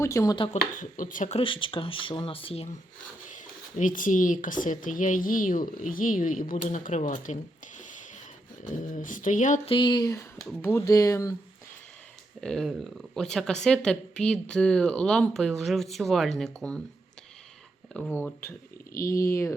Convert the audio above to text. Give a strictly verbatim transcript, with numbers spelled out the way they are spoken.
Потім отак от, оця кришечка, що у нас є від цієї касети, я її, її і буду накривати. Е, Стояти буде е, оця касета під лампою вже в цювальнику. Вот. І